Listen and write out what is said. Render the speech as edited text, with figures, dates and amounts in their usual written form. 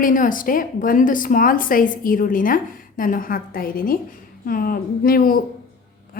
ಈರುಳ್ಳಿನೂ ಅಷ್ಟೇ, ಒಂದು small size ಈರುಳ್ಳಿನ ನಾನು ಹಾಕ್ತಾಯಿದ್ದೀನಿ. ನೀವು.